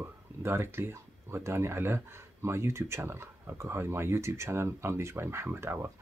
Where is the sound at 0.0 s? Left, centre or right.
Right.